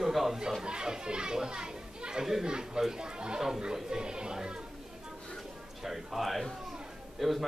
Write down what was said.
Your garden salad looks absolutely delectable. I do hope you tell me what you think of my cherry pie. It was my